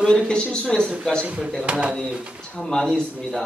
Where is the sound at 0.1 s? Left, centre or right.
Centre.